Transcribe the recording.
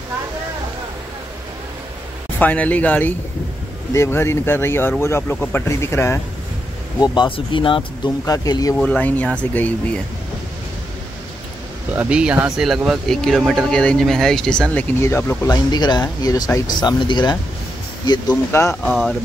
Finally गाड़ी देवघर इन कर रही है और वो जो आप लोग को पटरी दिख रहा है वो बासुकीनाथ दुमका के लिए वो लाइन यहाँ से गई हुई है। तो अभी यहाँ से लगभग 1 किलोमीटर के रेंज में है स्टेशन, लेकिन ये जो आप लोग को लाइन दिख रहा है, ये जो साइड सामने दिख रहा है, ये दुमका और